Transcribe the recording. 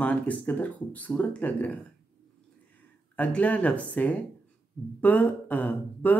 किस कदर खूबसूरत लग रहा है। अगला लफ्ज़ है ब।